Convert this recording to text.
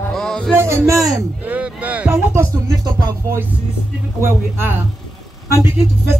Say amen. Amen. So I want us to lift up our voices, even where we are, and begin to first.